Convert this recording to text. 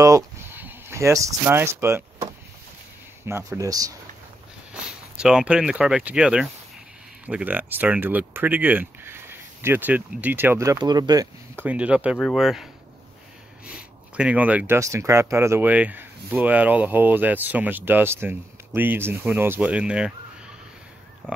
So, yes, it's nice, but not for this. So I'm putting the car back together. Look at that, starting to look pretty good. Detailed it up a little bit, cleaned it up everywhere. Cleaning all that dust and crap out of the way. Blew out all the holes that had so much dust and leaves and who knows what in there.